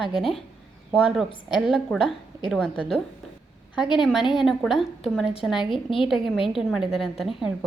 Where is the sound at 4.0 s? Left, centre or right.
Centre.